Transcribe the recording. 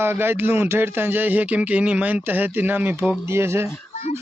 ગાયદલું ઢેડતા જાય છે, કેમ કે એની માનતા હે તે નામી ભોગ દે છે.